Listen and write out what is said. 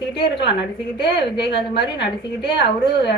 நடிச்சுக்கிட்டே இருக்கலாம். நடிச்சுக்கிட்டே விஜயகாந்த் மாதிரி நடிச்சுக்கிட்டே அவரு.